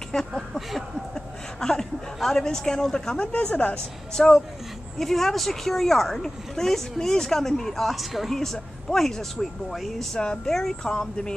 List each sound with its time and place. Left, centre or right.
0.3 s a sound: centre
1.6 s chuckle: centre
2.1 s speech: centre
3.2 s a woman's voice: left
4.1 s speech: centre
10.1 s speech: centre